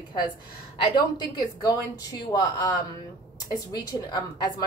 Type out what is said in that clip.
Because I don't think it's going to, it's reaching as much.